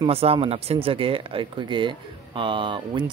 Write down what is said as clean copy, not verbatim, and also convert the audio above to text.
ꯃꯆꯥ ꯑꯃ ꯅꯞꯁꯤꯟꯖꯒꯦ ꯑꯩꯈꯣꯏꯒꯤ ꯋꯤꯟ।